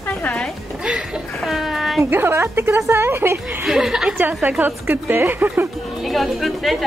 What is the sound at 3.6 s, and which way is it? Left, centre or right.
Speech, centre.